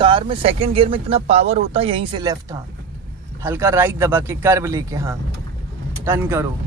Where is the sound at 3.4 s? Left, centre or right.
Centre.